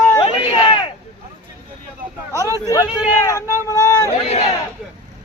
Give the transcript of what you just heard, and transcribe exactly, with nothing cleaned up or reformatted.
அரசியல் தெரியாத அண்ணாமலை.